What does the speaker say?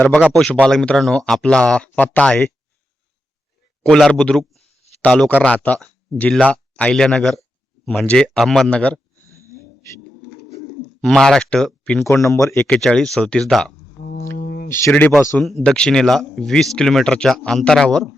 तर बघा पशुपालक मित्रांनो, आपला पत्ता आहे कोल्हार बुद्रुक, तालुका राहता, जिल्हा अहिल्यानगर म्हणजे Ahmednagar, Maharashtra, pin code number 413710. शिर्डीपासून दक्षिणेला 20 किलोमीटरच्या अंतरावर.